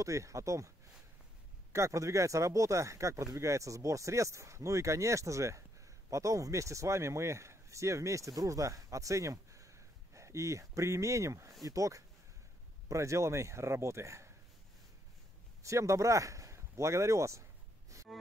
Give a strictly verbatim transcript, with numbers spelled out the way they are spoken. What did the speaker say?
О том, как продвигается работа, как продвигается сбор средств. Ну и, конечно же, потом вместе с вами мы все вместе дружно оценим и применим итог проделанной работы. Всем добра! Благодарю вас!